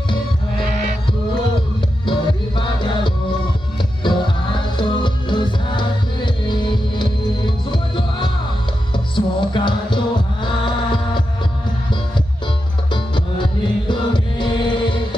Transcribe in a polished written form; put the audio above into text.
Aku beri padamu doa tulus hati. Semua doa. Semoga Tuhan melindungi.